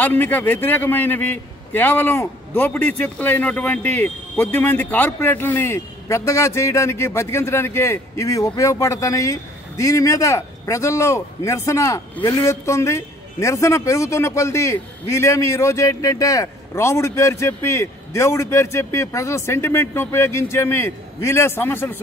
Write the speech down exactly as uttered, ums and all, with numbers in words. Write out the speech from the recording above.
కార్మిక వ్యతిరేకమైనవి, కేవలం దోపిడీ శక్తులైనటువంటి కొద్దిమంది కార్పొరేట్లని పెద్దగా చేయడానికి, బతికించడానికే ఇవి ఉపయోగపడుతున్నాయి. దీని మీద ప్రజల్లో నిరసన వెల్లువెత్తుంది. నిరసన పెరుగుతున్న కొలది వీళ్ళేమి ఈ రోజు ఏంటంటే రాముడి పేరు చెప్పి, దేవుడి పేరు చెప్పి ప్రజల సెంటిమెంట్ను ఉపయోగించేమి వీళ్ళే సమస్యలు.